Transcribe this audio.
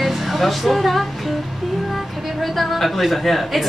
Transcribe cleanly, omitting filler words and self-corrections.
I wish that I could be like. Have you ever heard that one? I believe I have. It's